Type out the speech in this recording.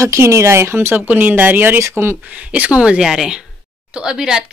थक ही नहीं रहा है, हम सबको नींद आ रही है और इसको मजे आ रहे हैं। तो अभी रात।